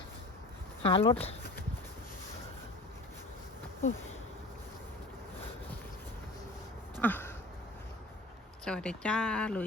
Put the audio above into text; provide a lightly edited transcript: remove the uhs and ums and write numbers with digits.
หารถ อ่ะ สวัสดีจ้าลุย